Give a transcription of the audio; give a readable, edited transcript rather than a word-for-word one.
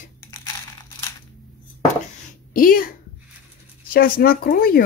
И сейчас накрою.